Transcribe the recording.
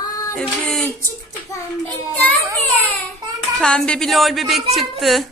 Evet. Çıktı pembe. Pembe bir lol bebek çıktı.